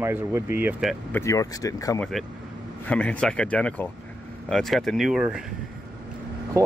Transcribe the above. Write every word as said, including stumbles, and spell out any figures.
Would be if that, but the Yorks didn't come with it. I mean, it's like identical. Uh, it's got the newer coil.